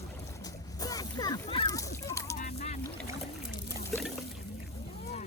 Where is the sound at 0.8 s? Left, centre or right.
Centre.